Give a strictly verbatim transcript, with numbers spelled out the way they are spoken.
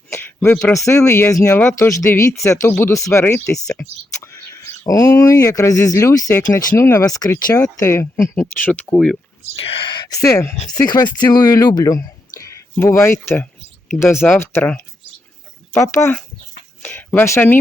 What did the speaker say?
Ви просили, я зняла, тож дивіться, то буду сваритися. Ой, як розізлюся, як начну на вас кричати. Шуткую. Все, всіх вас цілую, люблю. Бувайте. До завтра. Па-па. Ваша Міма.